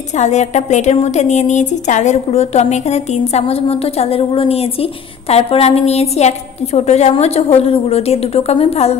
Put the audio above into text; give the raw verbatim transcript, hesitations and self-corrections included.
চালের একটা প্লেটের মধ্যে নিয়ে নিয়েছি চালের গুঁড়ো। তো আমি এখানে তিন চামচ মতো চালের গুঁড়ো নিয়েছি। তারপর আমি নিয়েছি এক ছোটো চামচ হলুদ গুঁড়ো, দিয়ে দুটোকে আমি ভালো।